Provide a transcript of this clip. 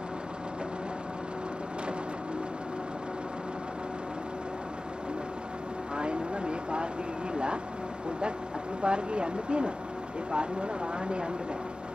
ආයෙ නෝනා මේ පාර දිගේ ගිහිල්ලා පොඩ්ඩක් අතුරු පාර දිගේ යන්න තියෙනවා. ඒ පාරේ නෝනා වාහනේ යන්න බෑ.